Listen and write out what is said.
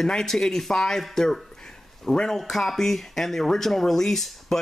In 1985, the rental copy and the original release, but